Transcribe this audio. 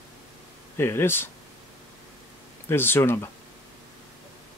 Here it is. There's the serial number.